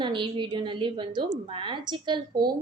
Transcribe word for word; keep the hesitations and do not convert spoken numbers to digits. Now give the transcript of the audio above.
ನಾನು ಈ ವಿಡಿಯೋನಲ್ಲಿ ಒಂದು ಮ್ಯಾಜಿಕಲ್ ಹೋಮ್.